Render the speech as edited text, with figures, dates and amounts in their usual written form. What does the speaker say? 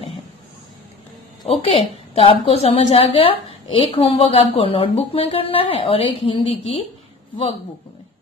हैं। ओके, तो आपको समझ आ गया। एक होमवर्क आपको नोटबुक में करना है और एक हिंदी की वर्कबुक में।